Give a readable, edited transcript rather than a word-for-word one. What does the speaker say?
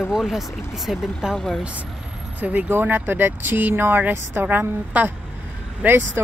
The wall has 87 towers. So we go na to the Chino restaurant.